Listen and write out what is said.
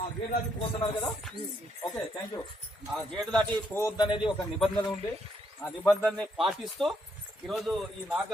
Gate దాటి పోతున్నారు కదా, okay, thank you. ఆ గేట్ దాటి పోవద్దు అనేది ఒక నిబంధన ఉంది. ఆ నిబంధనని పాటిస్తూ ఈరోజు ఈ నాగ.